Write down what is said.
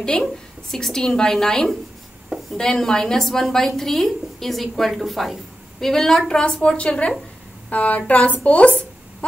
Writing 16 by 9, then minus 1 by 3 is equal to 5. We will not transport, children, transpose.